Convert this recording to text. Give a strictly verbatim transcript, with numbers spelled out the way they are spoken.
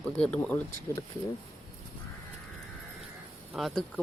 இப்போ முளைச்சி கிடக்கு. அதுக்கு.